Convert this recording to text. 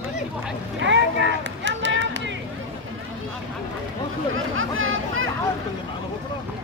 يلا يا ابني.